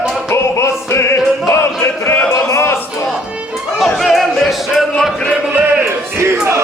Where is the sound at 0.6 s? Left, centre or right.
Left.